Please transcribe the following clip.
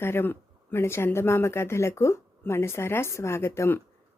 నమస్కారం. మన చందమామ కథలకు మనసారా స్వాగతం.